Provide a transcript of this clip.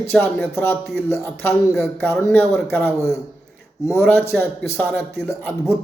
च्या नेत्रातील अथांग कारुण्यावर करावं, मोराच्या पिसाऱ्यातील अद्भुत.